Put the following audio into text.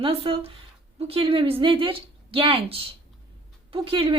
Nasıl? Bu kelimemiz nedir? Genç. Bu kelime.